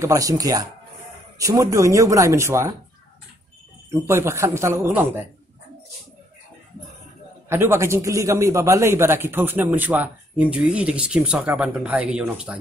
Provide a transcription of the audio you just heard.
Kaba la shim khia. Shu mutdur hynñiew bnai mynshuwa. Ym poi pyrkhat mynta la urlong te. Haduh ba ka jingkylli ka mih ba balei ba da ki phew snem mynshuwa ngim ju ïohi da ki skim sorkar ban pynbha ïa ka Ïew Nongstoiñ.